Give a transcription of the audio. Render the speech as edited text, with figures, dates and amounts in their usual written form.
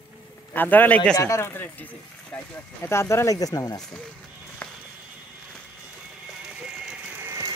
আর ধরা লাগতেছ না, এটা আর ধরা লাগতেছ না মনে হচ্ছে।